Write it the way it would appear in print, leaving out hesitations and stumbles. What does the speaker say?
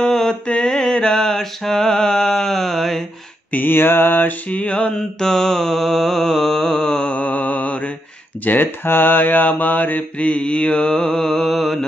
ফেরতের আশায় পিয়াসী অন্তর, যেথায় আমার প্রিয়।